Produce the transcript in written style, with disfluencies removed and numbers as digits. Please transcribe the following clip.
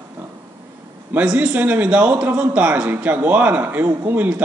Tá? Mas isso ainda me dá outra vantagem, que agora, eu, como ele está